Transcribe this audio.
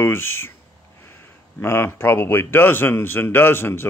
Probably dozens and dozens of